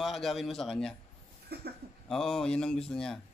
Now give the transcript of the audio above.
Aagawin mo sa kanya. Oo, yun ang gusto niya.